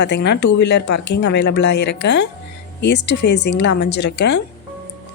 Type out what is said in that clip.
பார்த்திங்கன்னா two wheeler parking அவைலபிளாக இருக்குது. ஈஸ்ட் ஃபேஸிங்கில் அமைஞ்சிருக்கு.